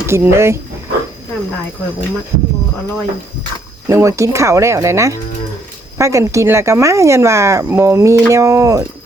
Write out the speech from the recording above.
กินเลย น้ำลายข่อยบ่มักบ่อร่อย นึกว่ากินข้าวแล้วเลยนะ พากันกินแล้วก็มายันว่าบ่มีแนว